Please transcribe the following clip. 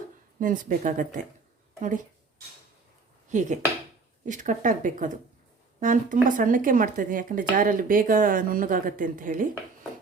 ನೆನೆಸ್ಬೇಕಾಗತ್ತೆ. ನೋಡಿ, ಹೀಗೆ ಇಷ್ಟು ಕಟ್ಟಾಗಬೇಕು ಅದು. ನಾನು ತುಂಬ ಸಣ್ಣಕ್ಕೆ ಮಾಡ್ತಾಯಿದ್ದೀನಿ, ಯಾಕಂದರೆ ಜಾರಲ್ಲಿ ಬೇಗ ನುಣ್ಣಗಾಗತ್ತೆ ಅಂತ ಹೇಳಿ.